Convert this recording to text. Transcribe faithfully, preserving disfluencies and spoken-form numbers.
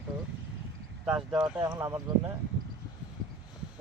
তো চাষ দেওয়াটা এখন আমার জন্য।